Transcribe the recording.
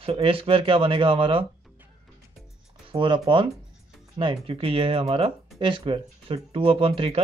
सो ए square क्या बनेगा हमारा 4/9, क्योंकि ये है हमारा ए स्क्वायर। सो 2/3 का।